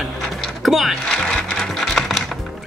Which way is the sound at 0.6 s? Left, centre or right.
Centre.